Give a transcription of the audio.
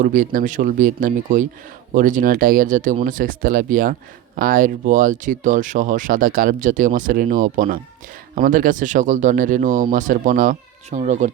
ভিয়েতনামি শোল, ভিয়েতনামি কই, অরিজিনাল টাইগার জাতীয় মনোসেক্স তেলাপিয়া, আয়ের বোয়াল, চিতল সহ সাদা কার্প জাতীয় মাছের রেণু ও পোনা। আমাদের কাছে সকল ধরনের রেণু ও মাছের পোনা সংগ্রহ করতে।